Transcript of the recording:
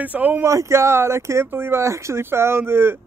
Oh my god, I can't believe I actually found it.